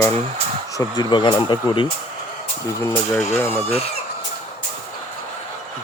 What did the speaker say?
সবজির বাগান আমরা করি বিভিন্ন জায়গায় আমাদের।